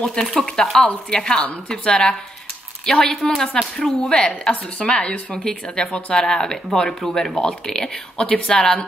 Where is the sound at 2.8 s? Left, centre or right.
Centre.